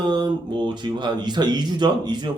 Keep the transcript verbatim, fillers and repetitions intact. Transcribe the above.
뭐 지금 한 이, 이 주 전, 이 주 전.